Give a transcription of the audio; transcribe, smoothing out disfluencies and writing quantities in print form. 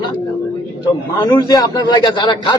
তো মানুষ যে আপনার লাগে যারা কাজ।